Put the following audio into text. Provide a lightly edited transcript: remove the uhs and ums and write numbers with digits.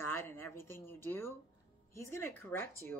God in everything you do, he's going to correct you.